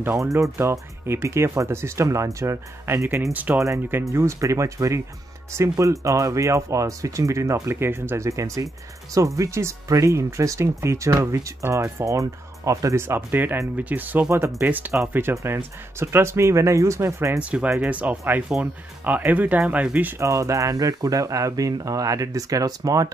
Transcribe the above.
Download the APK for the system launcher and you can install and you can use pretty much very simple way of switching between the applications, as you can see. So which is pretty interesting feature which I found after this update, and which is so far the best feature, friends. So trust me, when I use my friends' devices of iPhone, every time I wish the Android could have been added this kind of smart